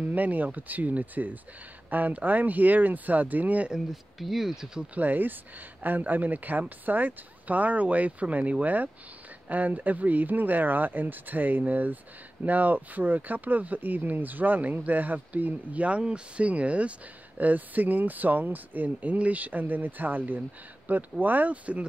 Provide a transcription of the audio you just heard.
Many opportunities. And I'm here in Sardinia in this beautiful place, and I'm in a campsite far away from anywhere, and every evening there are entertainers. Now, for a couple of evenings running, there have been young singers singing songs in English and in Italian. But whilst in the